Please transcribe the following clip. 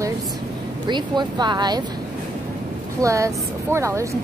3, 4, 5 plus $4.